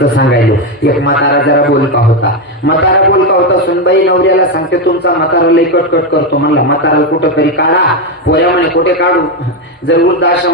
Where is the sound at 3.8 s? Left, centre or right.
Left.